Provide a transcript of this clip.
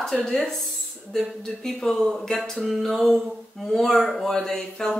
After this, the people get to know more, or they felt